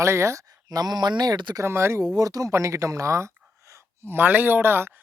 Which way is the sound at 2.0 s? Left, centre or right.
Right.